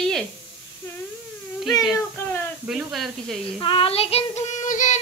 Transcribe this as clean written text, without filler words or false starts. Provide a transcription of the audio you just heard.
ये ठीक है, ब्लू कलर की चाहिए। हाँ, लेकिन तुम मुझे।